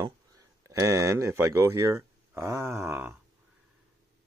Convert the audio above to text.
And if I go here,